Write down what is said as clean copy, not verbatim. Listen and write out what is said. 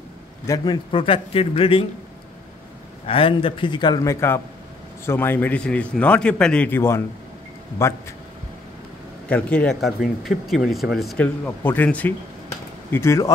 That means protracted bleeding and the physical makeup. So my medicine is not a palliative one, but Calcarea carb in 50 millesimal scale of potency. It will